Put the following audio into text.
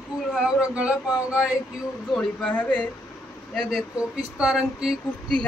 Full है और गला पाओगा, एक यू झोली पे है वे। ये देखो, पिस्ता रंग की कुर्ती है।